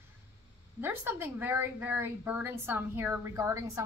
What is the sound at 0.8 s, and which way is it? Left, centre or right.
A woman's voice, centre.